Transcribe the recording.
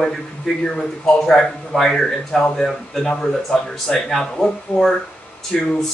To configure with the call tracking provider and tell them the number that's on your site now to look for to